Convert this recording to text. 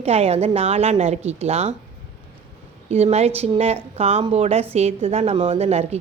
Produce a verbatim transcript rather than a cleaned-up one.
காயை வந்து நாலாக நறுக்கிக்கலாம். இது மாதிரி சின்ன காம்போட சேர்த்து தான் நம்ம வந்து நறுக்கி.